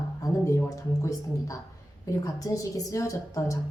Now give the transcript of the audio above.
라는 내용을 담고 있습니다. 그리고 같은 시기 쓰여졌던